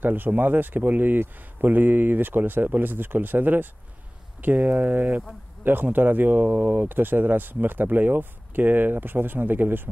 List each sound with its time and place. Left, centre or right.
0.0 s speech: right